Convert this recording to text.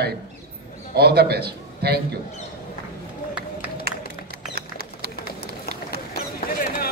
All the best. Thank you.